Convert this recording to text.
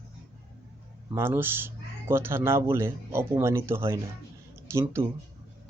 মানুষ কথা না বলে অপমানিত হয় না, কিন্তু।